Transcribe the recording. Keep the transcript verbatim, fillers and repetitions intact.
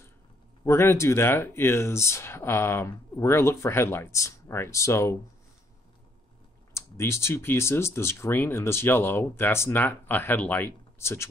We're gonna do that is um, we're gonna look for headlights. All right, so these two pieces, this green and this yellow, that's not a headlight situation.